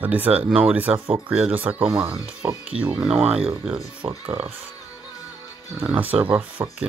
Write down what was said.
This a, no, this a fuckery, just a command. Fuck you, me no want you. Fuck off. I not serve a fucking.